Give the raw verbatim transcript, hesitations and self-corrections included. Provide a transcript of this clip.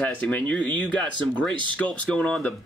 Man. You, you got some great sculpts going on. The